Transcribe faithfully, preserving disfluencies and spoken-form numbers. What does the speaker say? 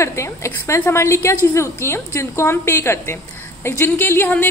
करते हैं। एक्सपेंस हमारे लिए क्या चीज़ें होती हैं जिनको हम पे करते हैं, लाइक जिनके लिए हमने।